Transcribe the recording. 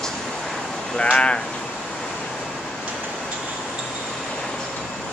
Clar.